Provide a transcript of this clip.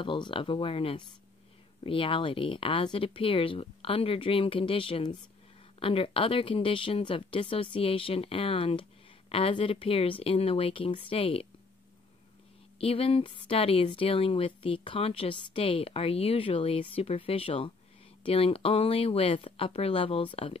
Levels of awareness. Reality as it appears under dream conditions, under other conditions of dissociation, and as it appears in the waking state. Even studies dealing with the conscious state are usually superficial, dealing only with upper levels of